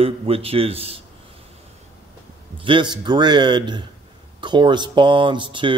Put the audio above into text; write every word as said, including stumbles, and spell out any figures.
Which is this grid corresponds to.